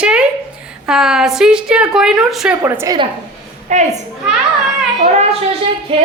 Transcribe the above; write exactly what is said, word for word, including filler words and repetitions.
সেই সৃষ্টি আর কোহিনুর শুয়ে পড়েছে। এই দেখো, এই যে। ওরা শুয়ে শুয়ে খেয়ে।